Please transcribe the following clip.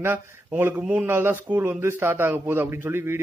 உங்களுக்கு 3 நாள் தான் ஸ்கூல் வந்து ஸ்டார்ட் ஆக போகுது அப்படின்னு சொல்லி வீடியோ.